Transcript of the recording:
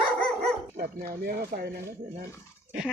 แบบแนวเนี้ยเข้าไปนะก็คือนั้น